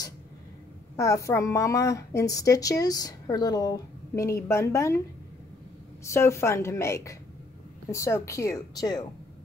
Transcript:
From Mama in Stitches, her little mini BunBun. So fun to make and so cute too.